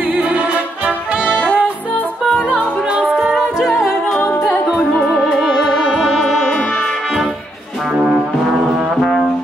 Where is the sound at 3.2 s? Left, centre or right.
Centre.